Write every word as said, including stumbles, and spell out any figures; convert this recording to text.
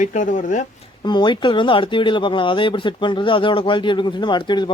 White colour வருது. நம்ம white colour வந்து அடுத்த வீடியோவில் பார்க்கலாம். அதை எப்படி செட் பண்ணுறது, அதோட குவாலிட்டி எப்படின்னு சொல்லி நம்ம அடுத்த வீடியோவில்.